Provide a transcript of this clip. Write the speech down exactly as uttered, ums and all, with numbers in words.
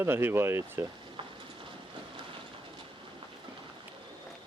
Нагрівається.